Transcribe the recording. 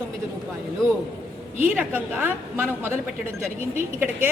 9 రూపాయలు. ఈ రకంగా మనం మొదలు పెట్టడం జరిగింది. ఇక్కడ.